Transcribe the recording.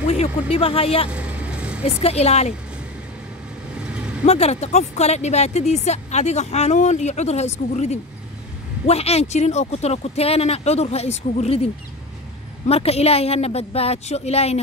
Wixii ku dhibahaya iska ilaali, ma garata? Qof kale dhibaatadiisa adiga xanuun iyo cudur ha iskugu ridin. Wax aan jirin oo kutaro kuteenana cudur ha iskugu ridin. Marka Ilaahay hana badbaadsho, Ilaahayna.